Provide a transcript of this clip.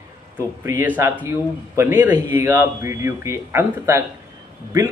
तो प्रिय साथियों, बने रहिएगा वीडियो के अंत तक।